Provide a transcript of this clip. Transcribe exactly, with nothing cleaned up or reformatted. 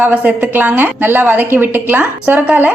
சேர்த்துக்கலாங்க. நல்லா வதக்கி விட்டுக்கலாம். சொரக்கால.